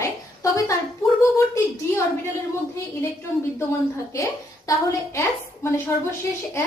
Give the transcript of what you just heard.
তবে তার পূর্ববর্তী ডি অরবিটালের মধ্যে ইলেকট্রন বিদ্যমান থাকে, তাহলে এস মানে সর্বশেষ।